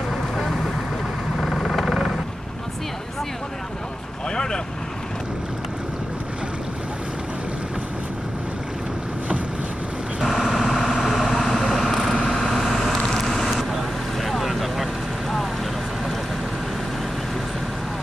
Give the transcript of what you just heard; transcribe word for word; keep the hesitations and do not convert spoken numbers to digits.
Man ser, jag ser varandra. Ja, gör det. Det är den där praktiska. Medan andra båtar kommer.